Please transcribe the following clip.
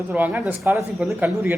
தருவாங்க. அந்த ஸ்காலர்ஷிப் வந்து கல்லூரி.